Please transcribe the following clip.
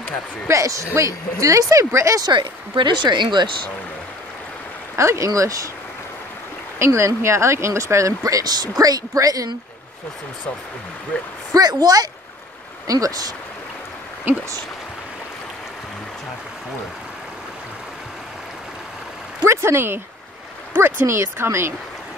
Captured. British. Wait, do they say British or English? I don't know. I like English. England, yeah, I like English better than British. Great Britain. Trust himself with Brits. Brit what? English. English. Chapter 4. Brittany! Brittany is coming.